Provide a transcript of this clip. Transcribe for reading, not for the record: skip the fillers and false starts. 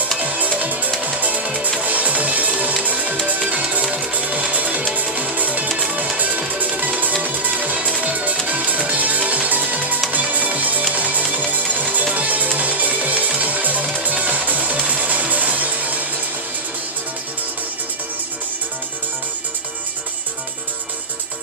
(no speech)